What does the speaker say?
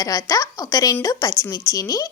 తర్వాత ఒక 2 పచ్చిమిర్చిని.